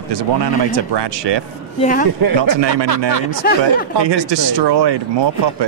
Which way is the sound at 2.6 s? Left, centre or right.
Right.